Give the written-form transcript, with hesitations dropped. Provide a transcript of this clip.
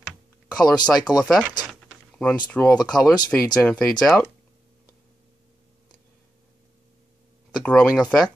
Color cycle effect, runs through all the colors, fades in and fades out. The growing effect.